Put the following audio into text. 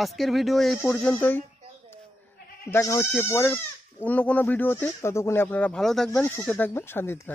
আজকের ভিডিও এই পর্যন্তই, দেখা হচ্ছে পরের অন্য কোনো ভিডিওতে। ততক্ষণে আপনারা ভালো থাকবেন, সুখে থাকবেন, শান্তিতে থাকবেন।